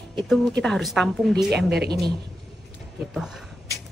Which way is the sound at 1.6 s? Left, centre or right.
Right.